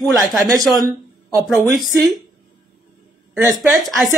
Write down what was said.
Like I mentioned, Oprah Winfrey, respect. I say.